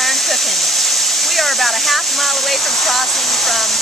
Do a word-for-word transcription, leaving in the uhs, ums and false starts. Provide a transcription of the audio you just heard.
Iron Cooking. We are about a half mile away from crossing from